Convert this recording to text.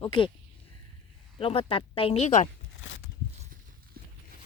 โอเค เรามาตัดแตงนี้ก่อน